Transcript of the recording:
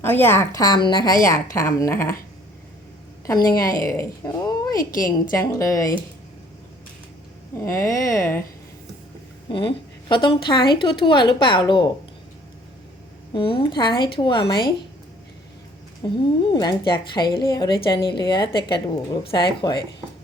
เอาอยากทำนะคะ อยากทำนะคะ ทำยังไงเอ่ย โอ้ยเก่งจังเลย เออ หืมเขาต้องทาให้ทั่วๆหรือเปล่าลูก หืมทาให้ทั่วไหม หลังจากไขแล้วเลยจ้ะนี่เหลือแต่กระดูกลูกซ้ายข่อย